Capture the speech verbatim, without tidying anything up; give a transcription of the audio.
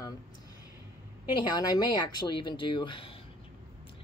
Um, anyhow, and I may actually even do